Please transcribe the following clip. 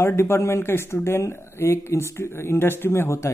हर department का student एक industry में होता है।